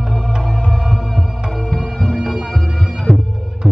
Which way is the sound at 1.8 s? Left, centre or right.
Centre.